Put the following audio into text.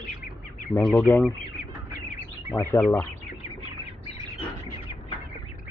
Mango gang, माशाल्लाह।